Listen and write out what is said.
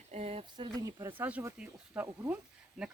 Всередині пересаджувати сюди у ґрунт.